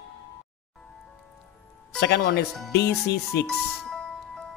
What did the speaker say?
Second one is DC6.